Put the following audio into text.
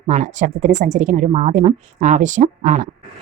ശബ്ദത്തിന് സഞ്ചരിക്കാൻ ഒരു മാധ്യമം ആവശ്യമാണ്.